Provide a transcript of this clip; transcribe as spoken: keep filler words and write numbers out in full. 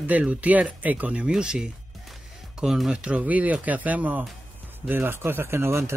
De Luthier Economusic, con nuestros vídeos que hacemos de las cosas que nos van.